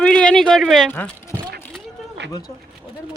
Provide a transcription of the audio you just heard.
বিরিয়ানি করবে। হ্যাঁ, কি বলছো?